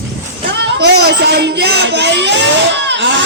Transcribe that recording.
તો સમજ્યા ભાઈઓ?